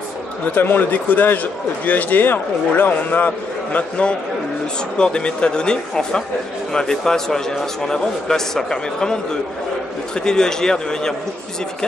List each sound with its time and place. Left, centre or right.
0.6 s a man's voice: left
3.7 s a man's voice: left